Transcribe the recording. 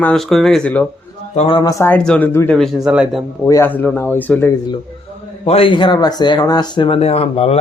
মানুষ কমে গেছিল, তখন আমরা 60 জনে দুইটা মেশিন চালাইতাম, ওই আসছিল না, ওই চলে গেছিল, অনেক খারাপ লাগছে। এখন আসছে মানে এখন ভালো।